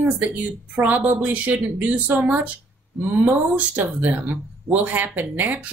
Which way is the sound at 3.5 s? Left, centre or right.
Right.